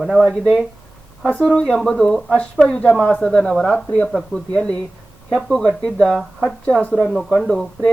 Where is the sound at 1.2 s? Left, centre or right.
Centre.